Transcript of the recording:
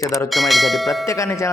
दररोजच्या माहितीसाठी प्रत्येकाने चॅनल.